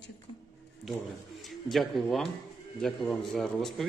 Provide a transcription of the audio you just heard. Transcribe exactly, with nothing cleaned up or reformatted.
Добре. Дякую вам. Дякую вам за розповідь.